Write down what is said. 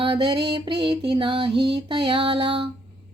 आदरे प्रीती नाही तयाला.